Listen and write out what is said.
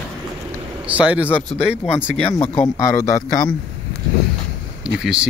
Site is up to date. Once again, macombauto.com. If you see